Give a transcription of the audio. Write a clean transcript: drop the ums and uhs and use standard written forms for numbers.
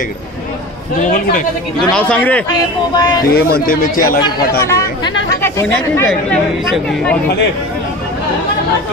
तुझं मोबाईल कुठे आहे? तुझं नाव सांग रे. ते म्हणते मी चेलाडी फटाके. कोणाची जायची सगळी? खाली.